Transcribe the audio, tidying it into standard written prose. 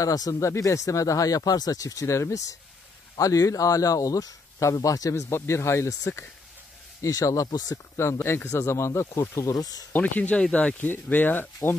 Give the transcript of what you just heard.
Arasında bir besleme daha yaparsa çiftçilerimiz aliyül ala olur. Tabi bahçemiz bir hayli sık. İnşallah bu sıklıktan da en kısa zamanda kurtuluruz. 12. aydaki veya